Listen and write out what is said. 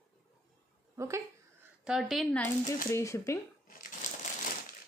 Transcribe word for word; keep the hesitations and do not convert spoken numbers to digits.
Okay, thirteen ninety free shipping.